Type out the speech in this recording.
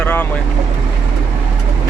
Рами.